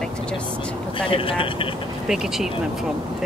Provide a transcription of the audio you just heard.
Like to just put that in there. Big achievement from her.